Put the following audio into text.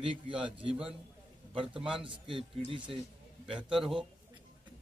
का जीवन वर्तमान के पीढ़ी से बेहतर हो।